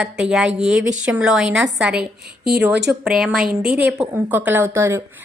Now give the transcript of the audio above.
అత్తయ్య, ఏ విషయంలో అయినా సరే. ఈరోజు ప్రేమ అయింది, రేపు ఇంకొకరు అవుతారు.